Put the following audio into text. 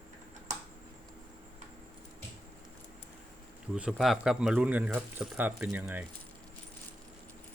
ดูสภาพครับมาลุ้นกันครับ สภาพเป็นยังไง